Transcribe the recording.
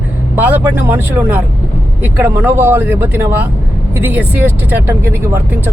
బాధపడిన మనుషులు ఉన్నారు. ఇక్కడ మనోభావాలు దెబ్బతినవా? ఇది SC/ST చట్టం కిందకి వర్తించదా?